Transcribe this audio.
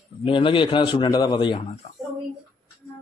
नेईं, इ'नें की दिक्खना, स्टूडेंट दा पता ही होना।